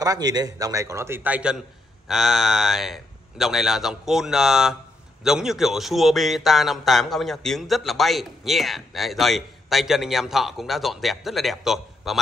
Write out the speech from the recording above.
Các bác nhìn đây, dòng này của nó thì tay chân, dòng này là dòng côn giống như kiểu Shure Beta 58 các bác nhá, tiếng rất là bay, nhẹ, đấy, dày, tay chân anh em thợ cũng đã dọn dẹp rất là đẹp rồi. Và